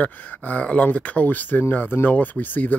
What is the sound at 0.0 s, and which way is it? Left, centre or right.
Speech, left.